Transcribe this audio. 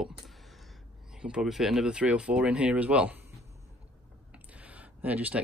You can probably fit another 3 or 4 in here as well. They're just